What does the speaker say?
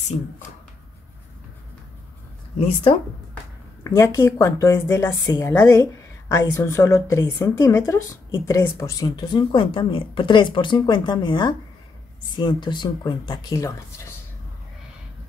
5. ¿Listo? Y aquí, ¿cuánto es de la C a la D? Ahí son solo 3 centímetros y 3 por 150, 3 por 50 me da 150 kilómetros.